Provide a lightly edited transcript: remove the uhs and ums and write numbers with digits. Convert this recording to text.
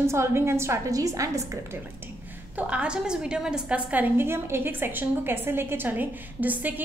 Solving and strategies and descriptive writing. तो आज हम इस वीडियो में डिस्कस करेंगे कि हम एक एक सेक्शन को कैसे लेके चलें जिससे कि